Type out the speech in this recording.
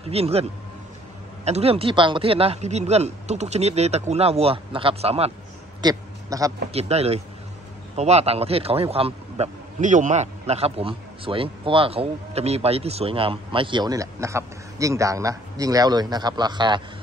พี่ๆเพื่อน แอนทูเรียมที่ต่างประเทศนะพี่ๆเพื่อนทุกๆชนิดในตระกูลหน้าวัวนะครับ สามารถเก็บนะครับเก็บได้เลย เพราะว่าต่างประเทศเขาให้ความแบบนิยมมากนะครับ ผมสวยเพราะว่าเขาจะมีใบที่สวยงามไม้เขียวนี่แหละนะครับ ยิ่งด่างนะยิ่งแล้วเลยนะครับ ราคา